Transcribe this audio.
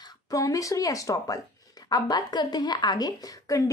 Promissory estoppel. अब बात करते हैं आगे।